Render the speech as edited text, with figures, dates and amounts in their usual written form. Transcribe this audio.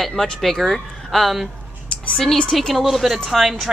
Much bigger. Sydney's taken a little bit of time trying.